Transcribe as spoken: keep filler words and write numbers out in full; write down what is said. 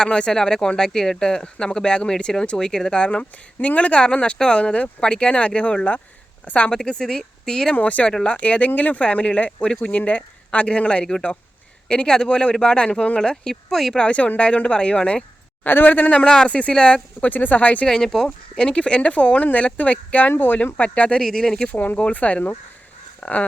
കാരണവശാലും അവരെ കോൺടാക്ട് ചെയ്തിട്ട് നമുക്ക് ബാഗ് മേടിച്ചു തരുമെന്ന് ചോദിക്കരുത്. കാരണം നിങ്ങൾ കാരണം നഷ്ടമാകുന്നത് പഠിക്കാൻ ആഗ്രഹമുള്ള, സാമ്പത്തിക സ്ഥിതി തീരെ മോശമായിട്ടുള്ള ഏതെങ്കിലും ഫാമിലിയിലെ ഒരു കുഞ്ഞിന്റെ ആഗ്രഹങ്ങളായിരിക്കും കേട്ടോ. എനിക്ക് അതുപോലെ ഒരുപാട് അനുഭവങ്ങൾ ഇപ്പോൾ ഈ പ്രാവശ്യം ഉണ്ടായതുകൊണ്ട് പറയുവാണേ. അതുപോലെ തന്നെ നമ്മൾ ആർ സി സിയിലെ കൊച്ചിനെ സഹായിച്ചു കഴിഞ്ഞപ്പോൾ എനിക്ക് എന്റെ ഫോൺ നിലത്ത് വെക്കാൻ പോലും പറ്റാത്ത രീതിയിൽ എനിക്ക് ഫോൺ കോൾസ് ആയിരുന്നു.